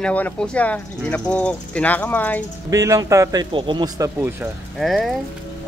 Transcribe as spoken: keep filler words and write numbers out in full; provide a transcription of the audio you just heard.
Ginawa na po siya, hindi na po kinakamay. Bilang tatay po, kumusta po siya? Eh,